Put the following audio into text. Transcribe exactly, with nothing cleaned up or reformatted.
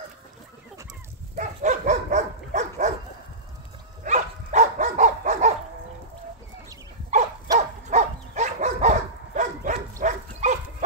(no speech)